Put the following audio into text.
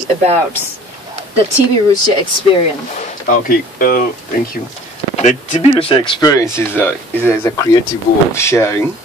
About the Tibi Rusia experience. Okay, thank you. The Tibi Rusia experience is a creative way of sharing.